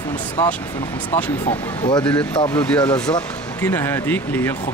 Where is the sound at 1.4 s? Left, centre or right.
Centre.